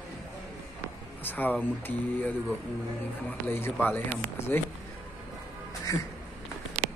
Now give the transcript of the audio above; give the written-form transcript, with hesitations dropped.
ꯑꯁꯥꯕ ꯃꯨꯔꯇꯤ, ꯑꯗꯨꯒ ꯎ, ꯂꯩꯁꯨ ꯄꯥꯜꯂꯦ, ꯌꯥꯝ ꯐꯖꯩ꯫